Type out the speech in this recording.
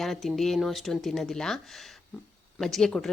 ತಿಂಡಿ ಏನೂ ಅಷ್ಟೊಂದು ತಿನ್ನೋದಿಲ್ಲ, ಮಜ್ಜಿಗೆ ಕೊಟ್ಟರೆ.